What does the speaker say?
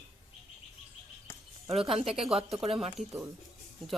আর ওখান থেকে গর্ত করে মাটি তোল।